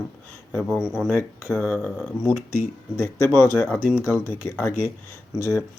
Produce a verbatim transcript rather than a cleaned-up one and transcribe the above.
এবং অনেক মূর্তি দেখতে পাওয়া যায় আদিমকাল থেকে আগে যে।